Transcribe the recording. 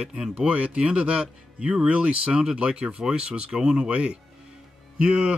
And boy, at the end of that, you really sounded like your voice was going away. Yeah.